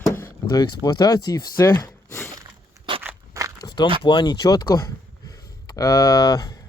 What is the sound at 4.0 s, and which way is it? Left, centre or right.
Speech, left.